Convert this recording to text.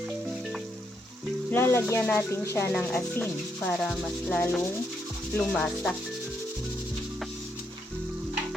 Lalagyan natin siya ng asin para mas lalong lumasa.